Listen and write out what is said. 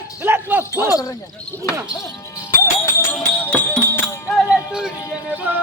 விளக்குவா போ. சொல்றேங்க.